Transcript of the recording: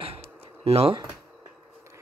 No.